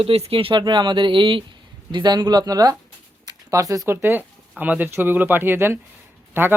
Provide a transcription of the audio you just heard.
তো স্ক্রিনশট মেরে আমাদের এই ডিজাইনগুলো আপনারা পারচেস করতে আমাদের ছবিগুলো পাঠিয়ে দেন। ঢাকা।